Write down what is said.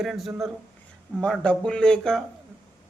Parents ఉన్నారు. మా డబ్బులు లేక.